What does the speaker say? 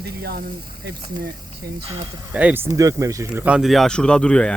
Kandil yağının hepsini şeyin içine atıp Ya hepsini dökmemişim şimdi. Kandil yağı şurada duruyor yani.